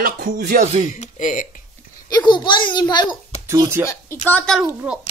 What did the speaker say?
La khuh ziah zui. I khuh pawn i hmai Chu chiah. I ka tal hup rawh.